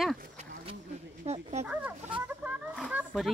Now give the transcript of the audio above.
What do